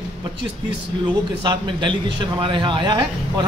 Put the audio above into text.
25-30 लोगों के साथ में डेलीगेशन हमारे यहाँ आया है और।